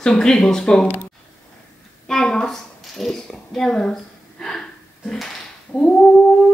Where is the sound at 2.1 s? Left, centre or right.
Centre.